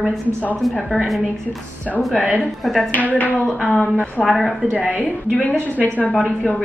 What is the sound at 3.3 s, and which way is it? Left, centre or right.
Speech, centre.